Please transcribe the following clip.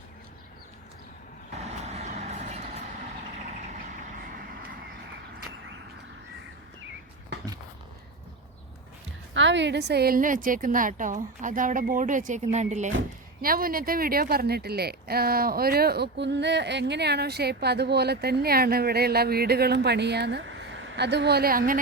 ആ വീട് സെയിലിന് വെച്ചേക്കുന്ന കേട്ടോ. അതവിടെ ബോർഡ് വെച്ചേക്കുന്ന കണ്ടില്ലേ? ഞാൻ മുന്നത്തെ വീഡിയോ പറഞ്ഞിട്ടില്ലേ, ഒരു കുന്ന് എങ്ങനെയാണോ ഷേപ്പ് അതുപോലെ തന്നെയാണ് ഇവിടെയുള്ള വീടുകളും പണിയാന്ന്. അതുപോലെ അങ്ങനെ.